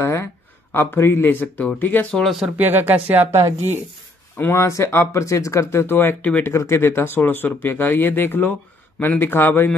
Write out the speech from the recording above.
है, आप फ्री ले सकते हो, ठीक है। 1600 रुपये का कैसे आता है कि वहां से आप परचेज करते हो तो एक्टिवेट करके देता है 1600 रुपये का। ये देख लो, मैंने दिखा भाई।